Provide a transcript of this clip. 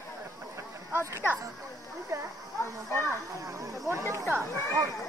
あ、来た。見て。登ってきた。